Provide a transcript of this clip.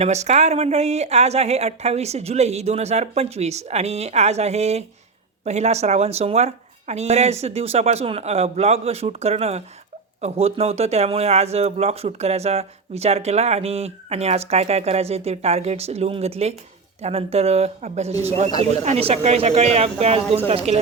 नमस्कार मंडळी, आज आहे 28 जुलै 2025 आणि आज आहे पहिला श्रावण सोमवार. आणि बऱ्याच दिवसापासून ब्लॉग शूट करणं होत नव्हतं, त्यामुळे आज ब्लॉग शूट करायचा विचार केला आणि आज काय काय करायचे ते टार्गेट्स लिहून घेतले. त्यानंतर अभ्यासाची सुरुवात केली आणि सकाळी सकाळी अभ्यास 2 तास केला.